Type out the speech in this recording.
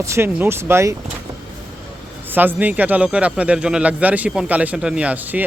হচ্ছে নুটস বাই সাজনি ক্যাটালগের আপনাদের জন্য লাক্সারি শিফন কালেকশনটা নিয়ে আসছি।